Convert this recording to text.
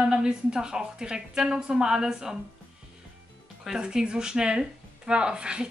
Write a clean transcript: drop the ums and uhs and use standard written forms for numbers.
Dann am nächsten Tag auch direkt Sendungsnummer alles und Crazy. Das ging so schnell. War auch